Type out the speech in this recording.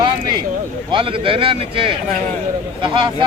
వాళ్ళకి ధైర్యాన్ని ఇచ్చే సాహస.